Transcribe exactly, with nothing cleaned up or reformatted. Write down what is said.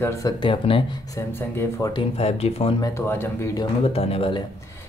कर सकते हैं अपने Samsung A fourteen five G phone में, तो आज हम वीडियो में बताने वाले हैं।